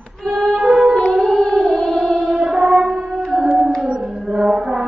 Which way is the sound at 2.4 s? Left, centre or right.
Centre.